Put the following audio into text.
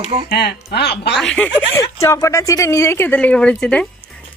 হ্যাঁ হ্যাঁ। চকোটা চিড়ে নিজেই খেতে লেগে পড়েছে রে।